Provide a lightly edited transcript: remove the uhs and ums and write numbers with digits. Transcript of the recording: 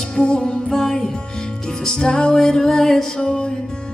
Spur om vej, de forstår ikke, hvad jeg så.